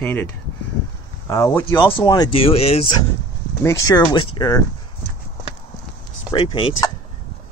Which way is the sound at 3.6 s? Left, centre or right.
Centre.